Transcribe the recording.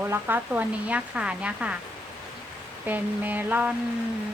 แล้วก็ตัวนี้อะค่ะเนี่ยค่ะ เป็นเมลอน